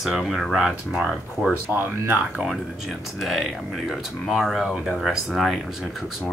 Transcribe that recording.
So I'm gonna ride tomorrow, of course. I'm not going to the gym today. I'm gonna go tomorrow. Yeah, the rest of the night, I'm just gonna cook some more.